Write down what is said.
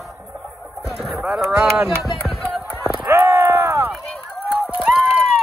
You better run. Yeah!